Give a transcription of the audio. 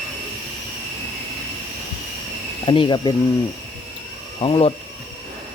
อันนี้ก็เป็น ของรถ